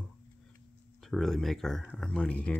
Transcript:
To really make our money here.